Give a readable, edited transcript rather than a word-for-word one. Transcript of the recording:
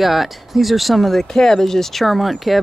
Got. These are some of the cabbages, Charmant